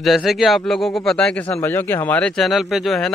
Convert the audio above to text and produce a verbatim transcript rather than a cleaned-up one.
जैसे कि आप लोगों को पता है किसान भाइयों कि हमारे चैनल पे जो है ना।